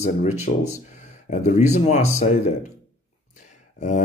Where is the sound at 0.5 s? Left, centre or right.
Left.